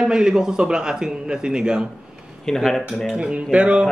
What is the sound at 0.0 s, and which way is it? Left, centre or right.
A man's voice, centre.